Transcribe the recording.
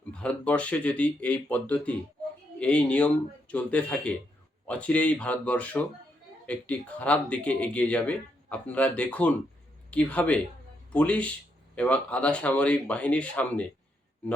ভারতবর্ষে যদি এই পদ্ধতি, এই নিয়ম চলতে থাকে, অচিরেই ভারতবর্ষ একটি খারাপ দিকে এগিয়ে যাবে। আপনারা দেখুন কিভাবে পুলিশ এবং আধা সামরিক বাহিনীর সামনে।